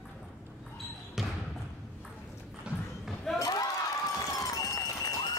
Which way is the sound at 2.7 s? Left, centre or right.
Centre.